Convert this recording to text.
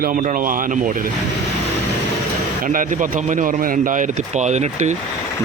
കിലോമീറ്ററാണ് വാഹനം ഓടിയത്. 2019-ന് പുറമെ 2018.